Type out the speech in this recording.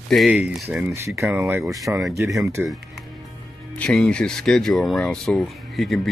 Days, and she kind of like was trying to get him to change his schedule around so he can be.